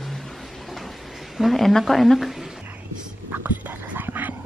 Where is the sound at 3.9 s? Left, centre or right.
Right.